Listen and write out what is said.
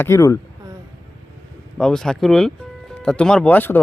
সাকিরুল বাবু, সাকিরুল, তা তোমার বয়স কত?